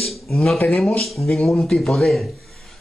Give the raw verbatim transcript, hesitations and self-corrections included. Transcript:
No tenemos ningún tipo de